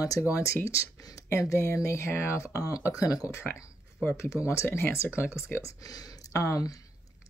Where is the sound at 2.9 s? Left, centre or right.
Left.